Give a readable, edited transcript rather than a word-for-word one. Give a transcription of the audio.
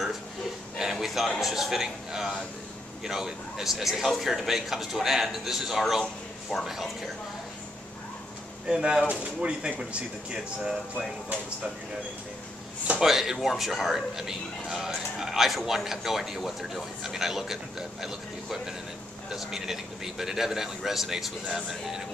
And we thought it was just fitting, you know, as the healthcare debate comes to an end, this is our own form of healthcare. And what do you think when you see the kids playing with all the stuff you're donating? Well, it warms your heart. I mean, I for one have no idea what they're doing. I mean, I look at the equipment and it doesn't mean anything to me, but it evidently resonates with them, and it